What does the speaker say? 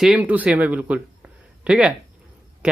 Same to same है बिल्कुल, ठीक है।